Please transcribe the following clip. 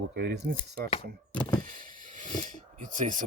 Велика різниця з Арсом. І цей.